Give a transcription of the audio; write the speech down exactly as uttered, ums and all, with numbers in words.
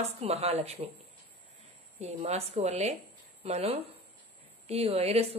Mask Mahalakshmi. ఈ mask వల్లే మనం ఈ వైరస్.